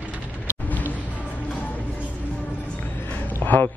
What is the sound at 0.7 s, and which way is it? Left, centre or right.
Music, left.